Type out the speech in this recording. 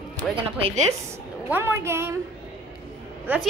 We're gonna play this one more game. Let's see.